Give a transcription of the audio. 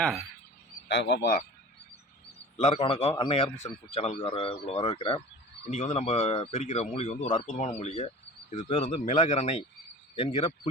வாப்பா, எல்லாருக்கும் வணக்கம். அன்னை herbals and food சேனலுக்கு உங்களை வர வைக்கிறேன். இன்றைக்கி வந்து நம்ம பெருக்கிற மூலிகை வந்து ஒரு அற்புதமான மூலிகை. இது பேர் வந்து மிளகரணை என்கிற.